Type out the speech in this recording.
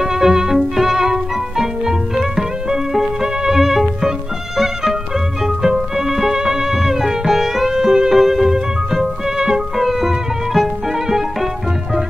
(no speech)